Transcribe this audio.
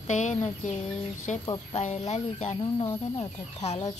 Teb no ces seb puas pais laib li cas hnub no thiab no, tham tham los.